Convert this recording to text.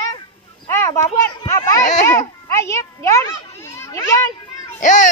บอกเพื่อนเอาไปเร็วหยิบโยนหยิบโยน เอ